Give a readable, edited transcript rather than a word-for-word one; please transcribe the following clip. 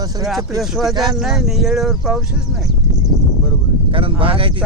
सगळी आपल्या चपलीच होती. स्वादान नाही ना, येळेवर पाऊसच नाही. बरोबर आहे. कारण बागायती.